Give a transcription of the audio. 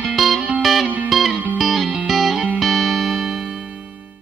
(no speech)